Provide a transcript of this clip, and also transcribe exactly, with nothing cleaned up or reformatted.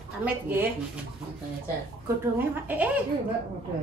Pamit nggih. Godhonge, Pak. Eh, eh. Iya, Mbak, udah.